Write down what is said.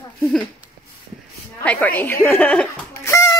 Hi, Courtney.